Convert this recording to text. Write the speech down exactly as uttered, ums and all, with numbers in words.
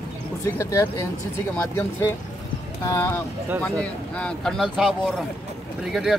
उसी के तहत N C C के माध्यम से माननीय कर्नल साहब और ब्रिगेडियर।